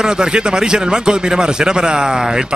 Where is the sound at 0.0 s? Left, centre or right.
Right.